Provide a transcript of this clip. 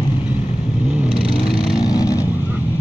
(no speech)